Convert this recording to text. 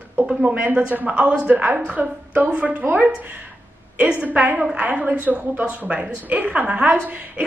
Op het moment dat zeg maar alles eruit getoverd wordt, is de pijn ook eigenlijk zo goed als voorbij. Dus ik ga naar huis. Ik